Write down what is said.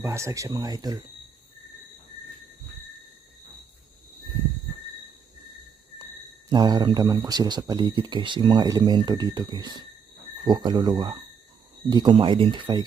Basag siya, mga idol. Nararamdaman ko sila sa paligid, guys. Yung mga elemento dito, guys. O kaluluwa. Di ko ma-identify.